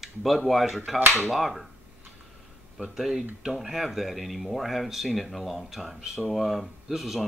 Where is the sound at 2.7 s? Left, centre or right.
Centre.